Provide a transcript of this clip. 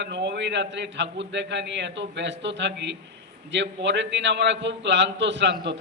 নবমীর রাত্রে ঠাকুর দেখা নিয়ে এত ব্যস্ত থাকি যে পরের দিন আমরা খুব ক্লান্ত শ্রান্ত।